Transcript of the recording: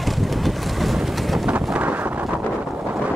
(no speech)